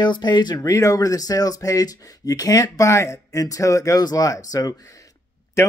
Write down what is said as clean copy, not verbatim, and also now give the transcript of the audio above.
page and read over the sales page. You can't buy it until it goes live. So don't